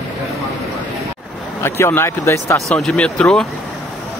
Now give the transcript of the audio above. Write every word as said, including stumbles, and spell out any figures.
Aqui é o naipe da estação de metrô.